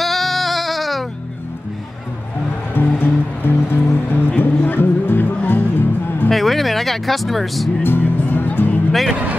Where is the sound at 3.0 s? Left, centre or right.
Left.